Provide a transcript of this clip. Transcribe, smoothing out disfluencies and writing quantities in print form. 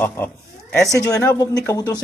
ऐसे जो है ना आप अपने कबूतरों से।